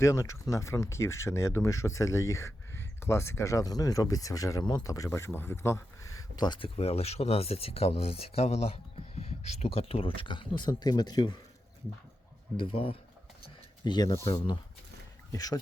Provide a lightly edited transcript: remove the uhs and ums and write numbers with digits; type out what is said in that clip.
Будиночок на Франківщині. Я думаю, що це для їх класика жанру. Ну, він робиться вже ремонт, там вже бачимо вікно пластикове. Але що нас зацікавило? Зацікавила штукатурочка. Ну, сантиметрів 2 є, напевно. І що?